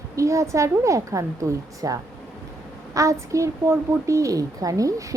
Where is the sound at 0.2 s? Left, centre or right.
Right.